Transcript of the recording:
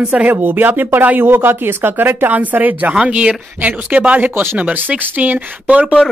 Answer है वो भी आपने पढ़ा ही होगा कि इसका करेक्ट आंसर है जहांगीर। एंड उसके बाद है question number 16, purple.